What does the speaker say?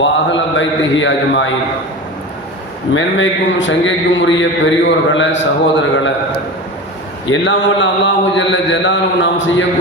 வஅஹ்ல பைத்திஹி அஜ்மாயின். மேன்மைக்கும் சங்கைக்கும் உரிய பெரியோர்களை, சகோதரர்களை, எல்லாம் வல்ல அல்லாஹு ஜல்ல ஜலாலும் நாம் செய்யக்கூடிய